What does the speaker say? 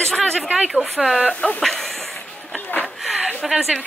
Dus we gaan eens even kijken of... Oh. We gaan eens even